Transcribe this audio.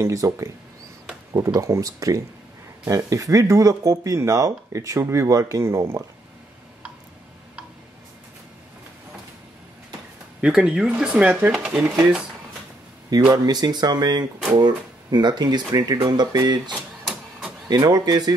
Is okay. Go to the home screen, and if we do the copy now, it should be working normal. You can use this method in case you are missing some ink or nothing is printed on the page. In all cases,